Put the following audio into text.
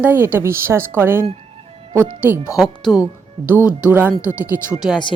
এটা বিশ্বাস করেন। প্রত্যেক ভক্ত দূর দূরান্ত থেকে ছুটে আসেন।